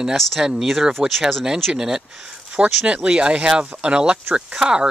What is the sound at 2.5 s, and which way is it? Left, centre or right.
Speech, right.